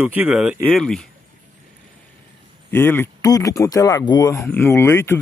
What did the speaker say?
Aqui, galera, ele tudo quanto é lagoa no leito.